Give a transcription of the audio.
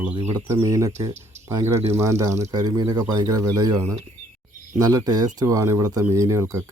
ഇവിടുത്തെ മീനൊക്കെ ഭയങ്കര ഡിമാൻഡാണ്. കരിമീനൊക്കെ ഭയങ്കര വിലയുമാണ്. നല്ല ടേസ്റ്റുമാണ് ഇവിടുത്തെ മീനുകൾക്കൊക്കെ.